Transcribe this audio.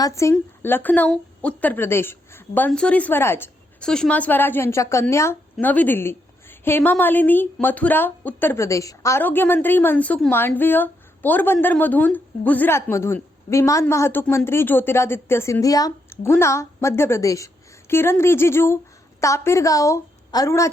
सिंग, लखनौ, उत्तर प्रदेश. बन्सुरी स्वराज, सुषमा स्वराज यांच्या कन्या, नवी दिल्ली. हेमा मालिनी, मथुरा, उत्तर प्रदेश. आरोग्यमंत्री मनसुख मांडवीय, पोरबंदरमधून, गुजरातमधून. विमान वाहतूक मंत्री ज्योतिरादित्य सिंधिया, गुना, मध्य प्रदेश. किरण रिजिजू, तापीरगाव, अरुणाचल.